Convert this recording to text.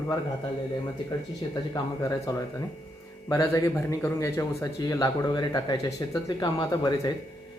थोडीफार घात आलेली आहे. मग तिकडची शेताची कामं करायला चालू आहेत आणि बऱ्याच जागी भरणी करून घ्यायच्या, ऊसाची लागवड वगैरे टाकायची. शेतातली कामं आता बरेच आहेत.